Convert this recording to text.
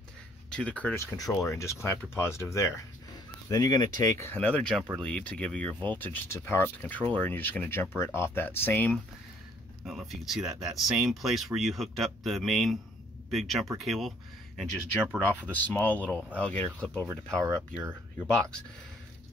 To the Curtis controller and just clamp your positive there. Then you're going to take another jumper lead to give you your voltage to power up the controller, and you're just going to jumper it off that same, I don't know if you can see that, that same place where you hooked up the main big jumper cable, and just jumper it off with a small little alligator clip over to power up your box.